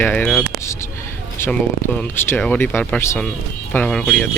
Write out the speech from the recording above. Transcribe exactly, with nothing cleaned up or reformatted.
এরা সম্ভবত দশ টাকা করে পার পার্সন পারাপার করিয়া।